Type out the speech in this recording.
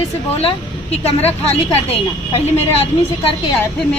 से बोला कि कमरा खाली कर देना, पहले मेरे आदमी से करके आए, फिर।